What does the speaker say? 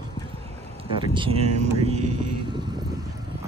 Got a Camry.